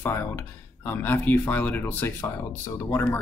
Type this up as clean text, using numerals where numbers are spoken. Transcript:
Filed. After you file it, it'll say filed. So the watermark.